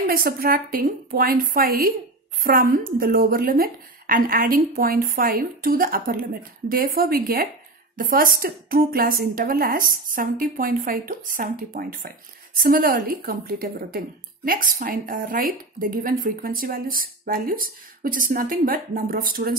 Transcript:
By subtracting 0.5 from the lower limit and adding 0.5 to the upper limit. Therefore, we get the first true class interval as 70.5 to 70.5. Similarly, complete everything. Next, write the given frequency values, which is nothing but number of students.